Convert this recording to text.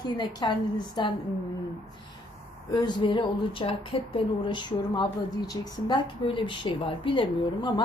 Yine kendinizden özveri olacak. Hep ben uğraşıyorum abla diyeceksin. Belki böyle bir şey var, bilemiyorum ama.